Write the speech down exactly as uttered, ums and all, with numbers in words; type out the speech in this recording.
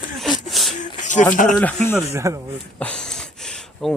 Anca öyle anlarız yani.